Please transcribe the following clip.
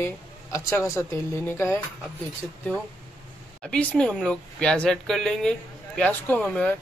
अच्छा खासा तेल लेने का है, आप देख सकते हो। अभी इसमें हम लोग प्याज ऐड कर लेंगे। प्याज को हमें